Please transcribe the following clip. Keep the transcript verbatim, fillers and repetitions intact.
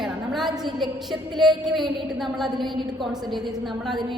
നമ്മൾ ആ ജി- ലക്ഷ്യത്തിലേക്ക് വേണ്ടിയിട്ട് നമ്മൾ അതിന് വേണ്ടിയിട്ട് കോൺസെൻട്രേറ്റ് ചെയ്ത് നമ്മൾ അതിന്.